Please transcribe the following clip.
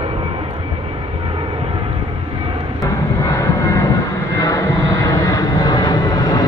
(no speech)